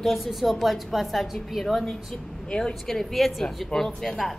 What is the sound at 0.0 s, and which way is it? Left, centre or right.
A woman's voice, centre.